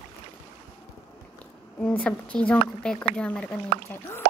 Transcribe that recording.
इन सब चीज़ों को फेंको जो मेरे को नहीं चाहिए।